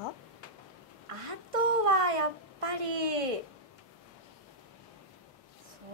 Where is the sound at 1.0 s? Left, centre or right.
Right.